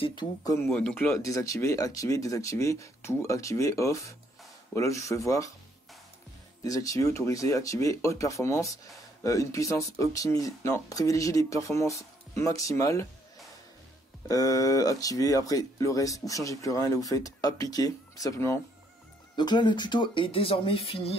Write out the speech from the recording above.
Tout comme moi. Donc là, désactiver, activer, désactiver, tout, activer, off. Voilà, je vous fais voir. Désactiver, autoriser, activer, haute performance, une puissance optimisée, non, privilégier des performances maximales. Activer, après le reste, vous changez plus rien, là vous faites appliquer, tout simplement. Donc là, le tuto est désormais fini.